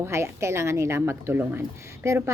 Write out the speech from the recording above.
Buhay at kailangan nila magtulungan. Pero